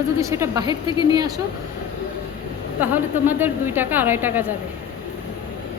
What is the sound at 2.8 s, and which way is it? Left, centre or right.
A woman's voice, centre.